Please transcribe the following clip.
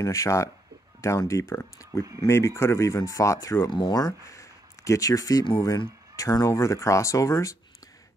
A shot down deeper. We maybe could have even fought through it more. Get your feet moving, turn over the crossovers.